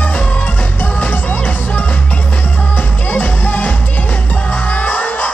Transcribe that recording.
J'ai le choix et c'est toi que je mets, tu vois.